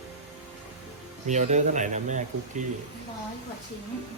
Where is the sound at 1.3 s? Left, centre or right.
Right.